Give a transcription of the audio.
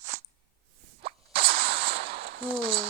Oo.